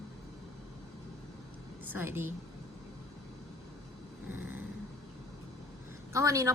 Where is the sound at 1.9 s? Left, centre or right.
Centre.